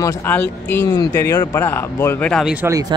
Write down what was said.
Vamos al interior para volver a visualizar.